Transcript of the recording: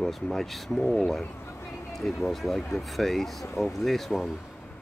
Was much smaller. It was like the face of this one.